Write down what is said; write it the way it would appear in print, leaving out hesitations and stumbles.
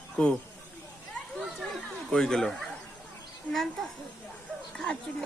কই গেল? নামতাছে। খাওয়ার জন্য।